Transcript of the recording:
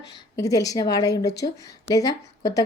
మీకు తెలిసిన వాడై ఉండొచ్చు, లేదా కొత్త.